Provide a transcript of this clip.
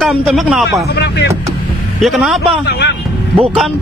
Emang kenapa? Ya kenapa? Bukan.